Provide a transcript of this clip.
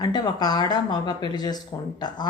అంటే ఒక ఆడ మగ పెళ్లి చేసుకుంటా.